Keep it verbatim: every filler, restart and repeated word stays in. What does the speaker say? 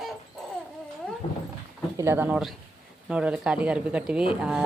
ಇಲ್ಲ ಅದ ನೋಡ್ರಿ. ನೋಡ್ರಿ, ಅಲ್ಲಿ ಕಾಲಿಗೆ ಅರ್ಬಿ ಕಟ್ಟಿವಿ.